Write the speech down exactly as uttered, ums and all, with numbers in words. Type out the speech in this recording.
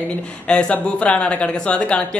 I mean sub ഊഫറാണ് അവിടെ കിടക്കുന്നത്. So അത് കണക്ട്.